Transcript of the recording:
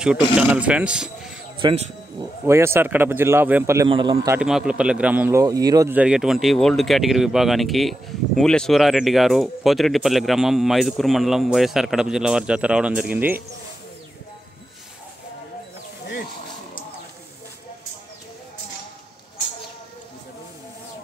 YouTube channel friends. YSR Kadapa జిల్లా వేంపల్లి మండలం తాటిమాకులపల్లె గ్రామంలో ఈరోజు జరిగేటువంటి ఓల్డ్ కేటగిరీ విభాగానికి మూలె సూరారెడ్డి గారు, పోతిరెడ్డిపల్లె గ్రామం, మైదుకూరు మండలం, వైఎస్ఆర్ కడప జిల్లా వారి జత రావడం జరిగింది.